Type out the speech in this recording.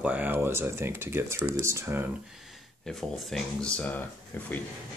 Of hours, I think, to get through this turn, if all things, if we